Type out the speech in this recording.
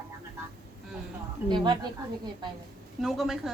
แต่วัดนี้เขาไม่เคยไปเลย หนูก็ไม่เคย